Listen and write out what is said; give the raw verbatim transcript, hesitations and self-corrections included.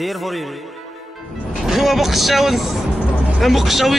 Here for you. هو بقشاونس بقشاوي.